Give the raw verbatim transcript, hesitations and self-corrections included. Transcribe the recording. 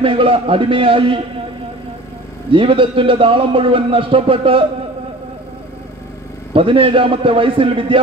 അടിമയായി ജീവിതത്തിന്റെ താളം മുഴുവൻ നഷ്ടപ്പെട്ട് പതിനേഴാമത്തെ വയസ്സിൽ വിദ്യാ.